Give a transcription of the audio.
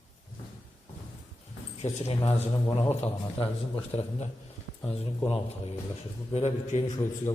Keçirik mənzilin qonaq otağına. Dəhlizin baş tərəfində mənzilin qonaq otağı yerləşir. Bu belə bir geniş ölçüdə.